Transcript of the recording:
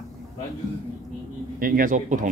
反正就是你应该说不同。